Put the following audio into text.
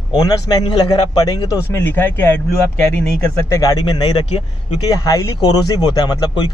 owners manual अगर आप पढ़ेंगे तो उसमें लिखा है कि एडब्लू आप कैरी नहीं कर सकते, गाड़ी में नहीं रखिए, क्योंकि ये हाईली कोरोसिव होता है, मतलब कोई